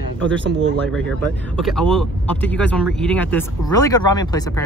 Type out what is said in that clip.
Oh, there's some little light right here, but okay, I will update you guys when we're eating at this really good ramen place apparently.